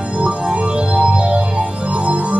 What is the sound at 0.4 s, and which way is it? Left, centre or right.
Music, right.